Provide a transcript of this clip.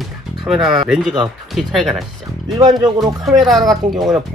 카메라 렌즈가 확실히 차이가 나시죠? 일반적으로 카메라 같은 경우는